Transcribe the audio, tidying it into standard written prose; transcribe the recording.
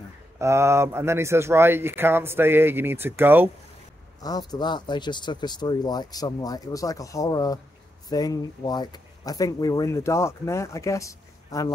And then he says, right, you can't stay here, you need to go. After that, they just took us through like some, like, it was like a horror thing. Like, I think we were in the dark net, I guess. And